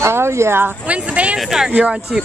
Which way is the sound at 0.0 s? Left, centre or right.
Right.